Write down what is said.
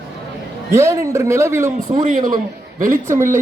ஏன் இன்று நிலவிலும் சூரியனிலும் வெளிச்சமில்லை?